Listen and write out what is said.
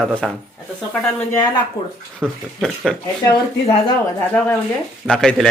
आता सांग. आता सकाटान म्हणजे या लाकूड, ह्याच्यावरती झाजाव झाजाव काय म्हणजे दाखयतले.